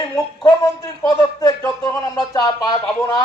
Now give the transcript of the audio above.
মুখ্যমন্ত্রীর পদত্যাগ যতক্ষণ আমরা পাবো না।